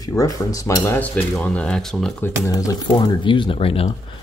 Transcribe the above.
If you reference my last video on the axle nut clicking that has like 400 views in it right now,